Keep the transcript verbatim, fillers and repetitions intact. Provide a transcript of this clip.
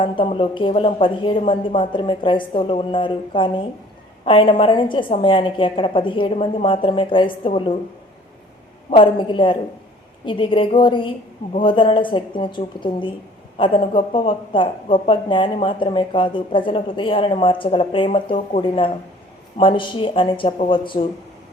ప్రాంతంలో కేవలం పదిహేడు మంది మాత్రమే క్రైస్తవులు ఉన్నారు. కానీ ఆయన మరణించే సమయానికి అక్కడ పదిహేడు మంది మాత్రమే క్రైస్తవులు వారు మిగిలారు. ఇది గ్రెగోరీ బోధనల శక్తిని చూపుతుంది. అతను గొప్ప వక్త, గొప్ప జ్ఞాని మాత్రమే కాదు, ప్రజల హృదయాలను మార్చగల ప్రేమతో కూడిన మనిషి అని చెప్పవచ్చు.